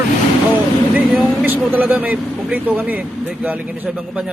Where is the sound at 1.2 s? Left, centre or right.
Right.